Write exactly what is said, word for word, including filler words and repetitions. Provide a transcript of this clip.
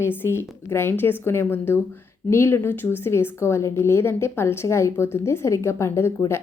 వేసి గ్రైండ్ చేసుకునే ముందు నీళ్లను చూసి వేసుకోవాలండి, లేదంటే పలచగా అయిపోతుంది, సరిగ్గా పండదు కూడా.